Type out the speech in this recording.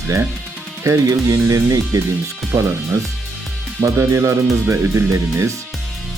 Her yıl yenilerini eklediğimiz kupalarımız, madalyalarımız ve ödüllerimiz.